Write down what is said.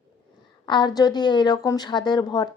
আর যদি এইরকম স্বাদের ভর্তা।